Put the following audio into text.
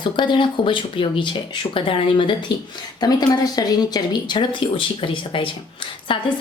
સૂકા ધાણા ખૂબ જ ઉપયોગી છે. સૂકા ધાણાની મદદથી તમે તમારા શરીરની ચરબી ઝડપથી ઓછી કરી શકાય છે. સાથે.